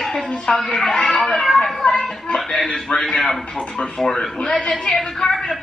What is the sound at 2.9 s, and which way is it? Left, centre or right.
Speech, left.